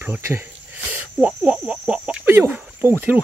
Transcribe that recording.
Lô chơi. Wow wow wow wow. Ôi bông thế luôn.